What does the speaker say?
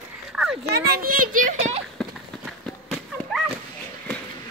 Can you do it?